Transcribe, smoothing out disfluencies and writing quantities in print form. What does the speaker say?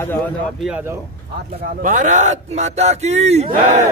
आ जाओ, आ जाओ, आप भी आ जाओ, हाथ लगा लो। भारत माता की।